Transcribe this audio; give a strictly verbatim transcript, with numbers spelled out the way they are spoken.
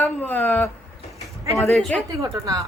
আহ, তোমাদেরকে। সত্যি ঘটনা।